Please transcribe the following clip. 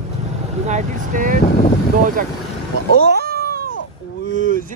United State, दो चक। ओ।